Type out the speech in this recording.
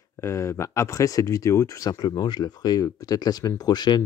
après cette vidéo, tout simplement. Je la ferai peut-être la semaine prochaine.